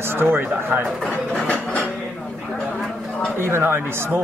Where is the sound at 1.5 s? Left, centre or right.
Centre.